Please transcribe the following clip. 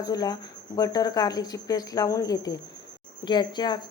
बाजूला butter गार्लिकची paste लावून घेते. गॅसची आच.